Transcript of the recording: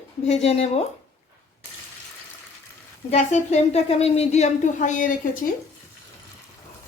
ভেজে নেব। গ্যাসের ফ্লেমটাকে আমি মিডিয়াম টু হাইয়ে রেখেছি।